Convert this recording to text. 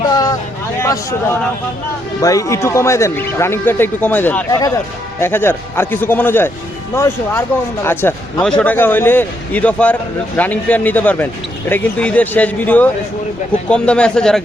500 টাকা। ভাই, একটু কমায় দেন, রানিং পেয়ারটা একটু কমায় দেন। 1000। 1000। আর কিছু কমানো যায়? 900, আর কম না। আচ্ছা, 900 টাকা হইলে ঈদ offer running pair নিতে পারবেন। এটা কিন্তু ঈদের শেষ ভিডিও, খুব কম দামে আছে। যারা।